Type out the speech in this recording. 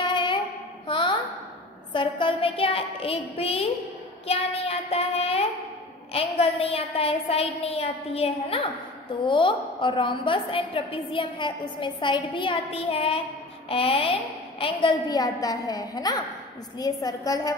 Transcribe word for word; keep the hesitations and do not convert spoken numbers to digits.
है? हाँ, सर्कल में क्या एक भी क्या नहीं आता है? एंगल नहीं आता है, साइड नहीं आती है, है ना। तो और rhombus and trapezium है, उसमें साइड भी आती है एंड एंगल भी आता है, है ना। इसलिए सर्कल है।